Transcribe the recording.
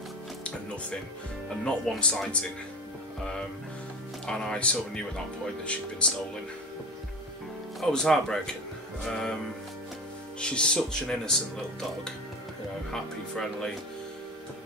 And nothing, and not one sighting. And I sort of knew at that point that she'd been stolen. I was heartbroken. She's such an innocent little dog, you know, happy, friendly.